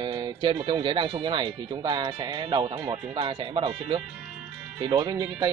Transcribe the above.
Trên một cái bông giấy đang sung như này thì chúng ta sẽ đầu tháng 1 chúng ta sẽ bắt đầu xịt nước. Thì đối với những cái cây.